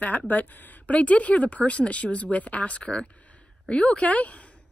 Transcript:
That, but I did hear the person that she was with ask her, "Are you okay?"